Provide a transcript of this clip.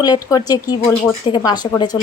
Late করছে কি বলবো, ওর থেকে বাসে করে চলে।